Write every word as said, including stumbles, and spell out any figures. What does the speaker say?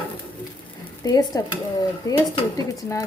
டேஸ்ட்டை டேஸ்ட் ஒட்டிக்கிச்சுன்னா.